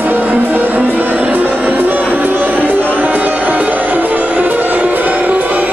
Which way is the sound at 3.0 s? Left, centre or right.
Right.